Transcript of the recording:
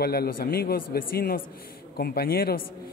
Igual a los amigos, vecinos, compañeros.